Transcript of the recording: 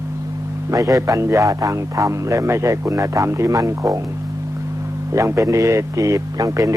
ไม่ใช่ปัญญาทางธรรมและไม่ใช่คุณธรรมที่มั่นคง ยังเป็น relative ยังเป็น